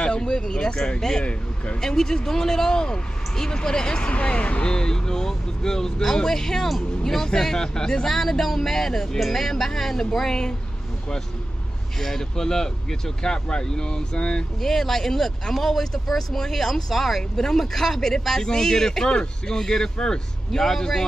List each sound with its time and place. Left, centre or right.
0.0 s speech: left
4.0 s speech: left
4.6 s speech: centre
12.0 s speech: centre
14.6 s speech: centre